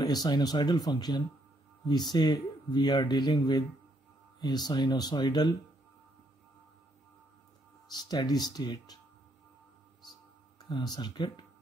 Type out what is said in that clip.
A sinusoidal function, we say we are dealing with a sinusoidal steady state circuit.